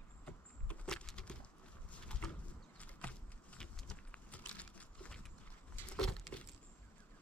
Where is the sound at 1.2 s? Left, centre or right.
Centre.